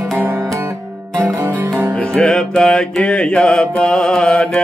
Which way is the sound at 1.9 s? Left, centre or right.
Centre.